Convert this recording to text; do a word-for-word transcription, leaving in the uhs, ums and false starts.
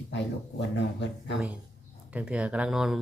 ไปรบกวนน้องเพิ่นเนาะ แม่นจังเทื่อกำลังนอน.